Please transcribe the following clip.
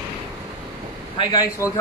Hi guys, welcome.